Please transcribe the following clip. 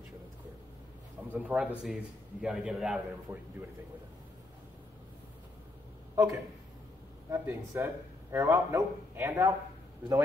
Sure that's clear. Something's in parentheses, you got to get it out of there before you can do anything with it. Okay, that being said, arrow out, nope, and out. There's no